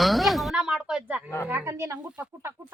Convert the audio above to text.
ಹವನ ಮಾಡ್ಕೋ ಅಜ್ಜ. ಯಾಕಂದ್ರೆ ನಂಗೂ ಟಕ್ಕು ಟಕ್ಕು.